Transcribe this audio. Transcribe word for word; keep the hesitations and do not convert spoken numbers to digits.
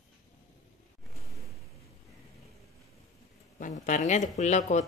வாங்க பாருங்கள், இது ஃபுல்லாக கோத்து.